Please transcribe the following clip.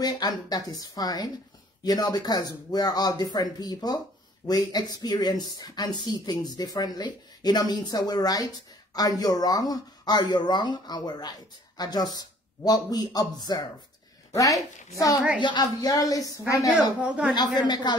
And that is fine, you know, because we're all different people. We experience and see things differently. You know what I mean? So we're right and you're wrong, or you're wrong and we're right. I just what we observed, right? So right. You have your list, Vanella. I do. Hold on. We have to make a